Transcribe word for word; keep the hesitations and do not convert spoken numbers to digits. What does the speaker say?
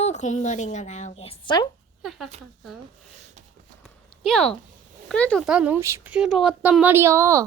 곰돌이가 나오겠어? 야, 그래도 나 너무 씹스러웠단 말이야.